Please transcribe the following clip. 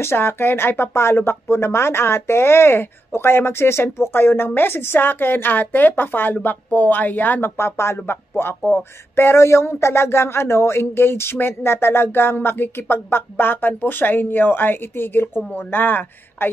Sa akin ay pa-follow back po naman, ate. O kaya magsisend po kayo ng message sa akin, ate, pa-follow back po. Ayan, magpa-follow back po ako. Pero yung talagang ano, engagement na talagang makikipagbakbakan po sa inyo ay itigil ko muna.